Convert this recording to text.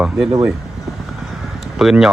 เด็ดเลยเว้ย ปืนหย